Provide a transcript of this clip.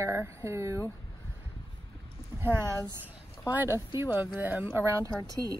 Who has quite a few of them around her teat.